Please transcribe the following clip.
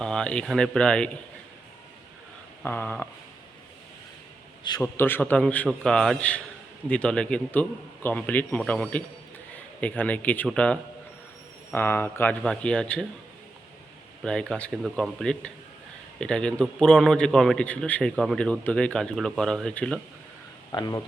এখানে প্রায় 70% কাজ দ্বিতলে কিন্তু কমপ্লিট মোটামুটি। এখানে কিছুটা কাজ বাকি আছে, প্রায় কাজ কিন্তু কমপ্লিট। এটা কিন্তু পুরনো যে কমিটি ছিল সেই কমিটির উদ্যোগেই কাজগুলো করা হয়েছিল। আর নতুন।